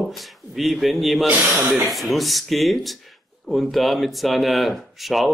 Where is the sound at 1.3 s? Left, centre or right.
Centre.